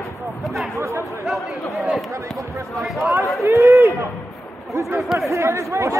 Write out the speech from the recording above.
Who's going to press him?